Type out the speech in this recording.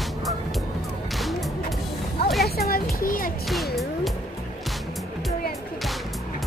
Oh, there's some over here too. Throw them to them.